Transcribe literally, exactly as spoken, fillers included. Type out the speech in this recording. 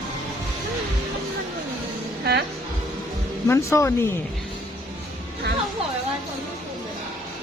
ฮะ มันโซนี่ เขาบอกไว้ว่าคนที่คุมเลยนะ